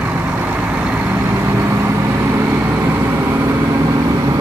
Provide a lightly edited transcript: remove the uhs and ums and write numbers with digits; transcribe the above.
(no speech)